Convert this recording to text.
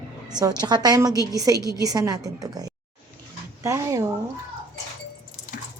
So, tsaka tayo magigisa, igigisa natin to, guys. Tayo.